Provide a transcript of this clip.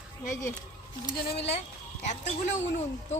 এই যে দুজনে মিলে এতগুলো উনুন, তো।